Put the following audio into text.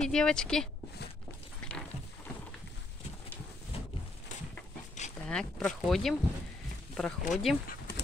Девочки. Так, проходим, проходим.